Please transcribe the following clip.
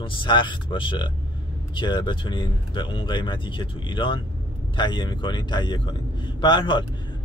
سخت باشه که بتونین به اون قیمتی که تو ایران تهیه می‌کنین تهیه کنین. به هر حال.